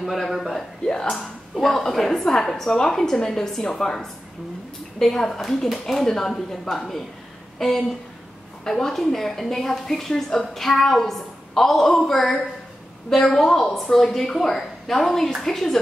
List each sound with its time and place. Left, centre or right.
0.0 s a woman's voice: centre
0.8 s speech: centre
1.1 s a woman's voice: centre